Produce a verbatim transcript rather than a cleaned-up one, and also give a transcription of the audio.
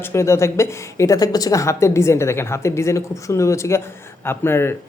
করে দেওয়া থাকবে। এটা থাকবে হচ্ছে গিয়ে হাতের ডিজাইনটা দেখেন, হাতের ডিজাইনে খুব সুন্দর হচ্ছে গিয়ে আপনার।